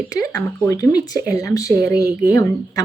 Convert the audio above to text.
നമുക്ക് ഒരുമിച്ച് എല്ലാം ഷെയർ ചെയ്യുകയും.